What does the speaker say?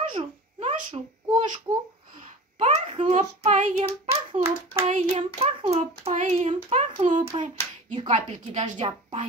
Нашу кошку. Похлопаем, похлопаем, похлопаем, похлопаем. И капельки дождя.